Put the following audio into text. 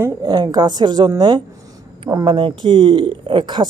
গাছের জন্যে মানে কি।